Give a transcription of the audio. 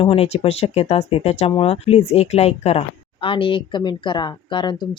होण्याची पण शक्यता असते. त्याच्यामुळं प्लीज एक लाईक करा आणि एक कमेंट करा, कारण तुमच्या.